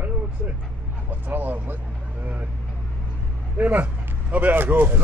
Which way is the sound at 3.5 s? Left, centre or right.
Right.